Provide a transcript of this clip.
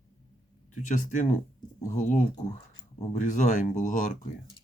Цю частину головку обрізаємо болгаркою.